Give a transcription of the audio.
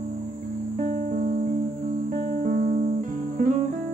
(no speech)